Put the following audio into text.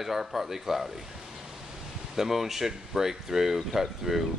Are partly cloudy. The moon should break through, cut through.